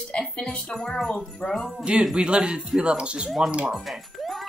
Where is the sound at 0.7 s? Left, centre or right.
Centre.